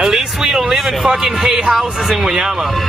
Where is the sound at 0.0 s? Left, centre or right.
Centre.